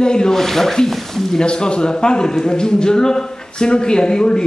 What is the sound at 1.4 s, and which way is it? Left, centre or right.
Speech, left.